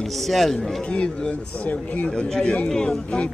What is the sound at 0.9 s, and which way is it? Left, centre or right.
Speech, left.